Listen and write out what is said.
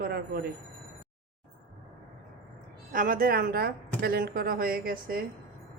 করার পরে আমাদের আমরা ব্লেন্ড করা হয়ে গেছে।